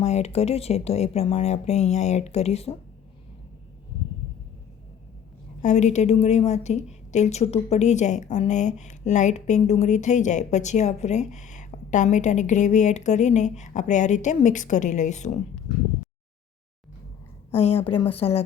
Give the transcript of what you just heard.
Add કર્યું છે, તો એ પ્રમાણે આપણે અહીંયા એડ કરીશું. આવી રીતે ડુંગળીમાંથી તેલ છૂટું પડી જાય અને લાઇટ પિંક ડુંગળી થઈ જાય પછી આપણે ટામેટાની ગ્રેવી એડ કરીને આપણે આ રીતે મિક્સ કરી લઈશું. અહીં આપણે મસાલા.